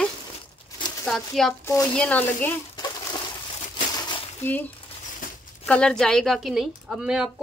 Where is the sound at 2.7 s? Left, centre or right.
Centre.